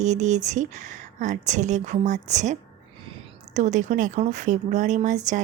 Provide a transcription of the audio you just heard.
দিয়ে দিয়েছি, আর ছেলে ঘুমাচ্ছে। তো দেখুন এখনও ফেব্রুয়ারি মাস যায়।